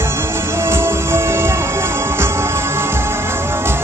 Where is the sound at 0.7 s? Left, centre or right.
Right.